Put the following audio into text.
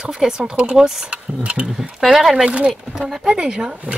Trouve qu'elles sont trop grosses. Ma mère, elle m'a dit, mais t'en as pas déjà?